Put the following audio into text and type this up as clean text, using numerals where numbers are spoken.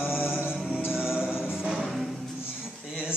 Wonderful.